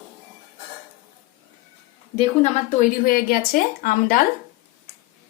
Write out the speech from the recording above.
দেখুন আমার তৈরি হয়ে গেছে আমডাল।